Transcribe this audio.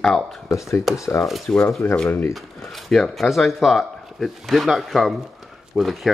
Out. Let's take this out and see what else we have underneath. Yeah, as I thought, it did not come with a